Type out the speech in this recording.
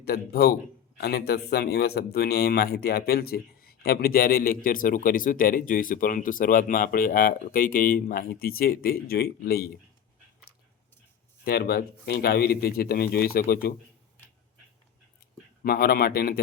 તદ્ભવ અને તત્સમ એવા શબ્દોની અહીં માહિતી આપેલ છે. એ આપણે જ્યારે લેક્ચર શરૂ કરીશું ત્યારે જોઈશું, પરંતુ શરૂઆતમાં આપણે આ કઈ કઈ માહિતી છે તે જોઈ લઈએ. ત્યારબાદ કંઈક આવી રીતે છે, તમે જોઈ શકો છો મહાવરા માટેના.